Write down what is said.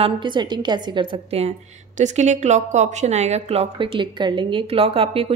Alarm की setting कैसे कर सकते हैं। तो इसके लिए क्लॉक का ऑप्शन आएगा, क्लॉक पे क्लिक कर लेंगे। क्लॉक आपकी कुछ